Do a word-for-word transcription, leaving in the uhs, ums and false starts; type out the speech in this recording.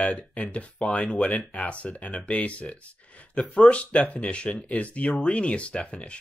And define what an acid and a base is. The first definition is the Arrhenius definition.